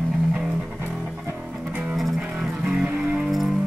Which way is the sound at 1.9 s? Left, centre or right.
Centre.